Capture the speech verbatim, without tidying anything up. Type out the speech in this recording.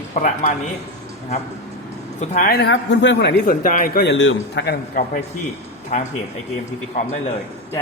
ประมาณนี้นะครับ สุดท้ายนะครับ เพื่อนๆ คนไหนที่สนใจก็อย่าลืมทักกันกลับไปที่ทางเพจ iGame พี ซี คอม ได้เลยแจ้ง